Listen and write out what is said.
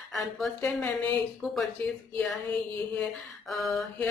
And first time मैंने इसको purchase किया है। ये है हेयर।